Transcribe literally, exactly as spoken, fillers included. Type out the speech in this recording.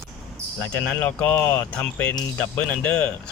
หลังจากนั้นเราก็ทำเป็น double under.